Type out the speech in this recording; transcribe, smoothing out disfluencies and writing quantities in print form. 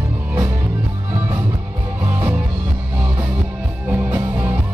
(no speech)